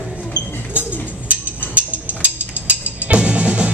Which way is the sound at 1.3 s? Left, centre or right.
Right.